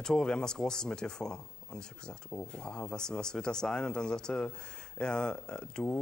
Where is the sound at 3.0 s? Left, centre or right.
Centre.